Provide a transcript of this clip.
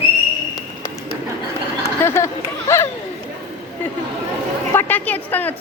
ಪಟಾಕಿ ಹಚ್ದಂಗೆ.